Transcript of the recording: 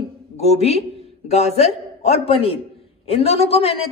गोभी, गाजर और पनीर। इन दोनों को मैंने।